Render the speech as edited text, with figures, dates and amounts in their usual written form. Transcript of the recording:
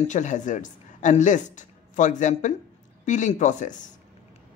Hazards and list, for example, peeling process.